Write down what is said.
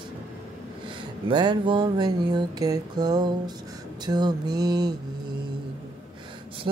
Man warm when you get close to me.